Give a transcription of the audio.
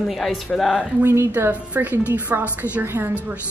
The ice for that. We need to freaking defrost because your hands were